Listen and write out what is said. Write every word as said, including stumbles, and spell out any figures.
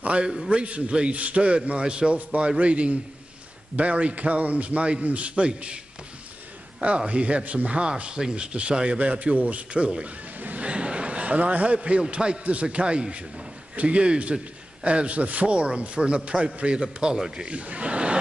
I recently stirred myself by reading Barry Cohen's maiden speech. Oh, he had some harsh things to say about yours truly. And I hope he'll take this occasion to use it as the forum for an appropriate apology.